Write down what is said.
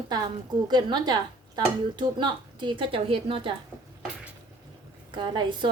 ตาม Google เนาะจ้ะตาม YouTube เนาะที่เขาเจ้าเฮ็ดเนาะจ้ะ ก็ได้ซ